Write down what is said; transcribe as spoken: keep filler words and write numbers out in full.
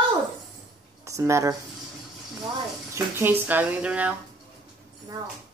Doesn't matter. Why? Should we change Skylander now? No.